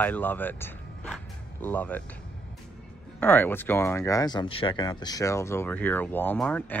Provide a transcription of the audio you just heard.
I love it. Love it. All right, what's going on, guys? I'm checking out the shelves over here at Walmart,